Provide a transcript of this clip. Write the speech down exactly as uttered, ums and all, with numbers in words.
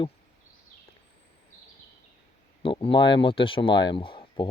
Ну, маємо те, що маємо.